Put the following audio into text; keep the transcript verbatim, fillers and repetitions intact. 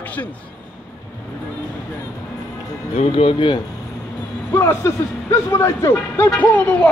Actions. Here we go again. But our sisters, this is what they do. They pull them away.